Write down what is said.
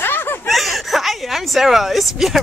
Hi, I'm Sarah.